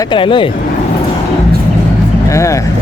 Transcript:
ก็ได้เลย